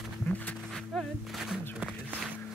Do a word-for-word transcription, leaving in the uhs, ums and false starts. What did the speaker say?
Hmm? Go ahead. He knows where he is.